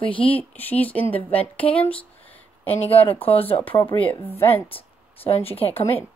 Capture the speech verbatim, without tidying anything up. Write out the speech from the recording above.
He, she's in the vent cams, and you gotta close the appropriate vent so then she can't come in.